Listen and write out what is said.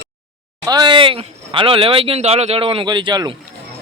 ઓય હાલો, લેવાઈ ગયું ને તો હાલો ચડવાનું કરી ચાલુ.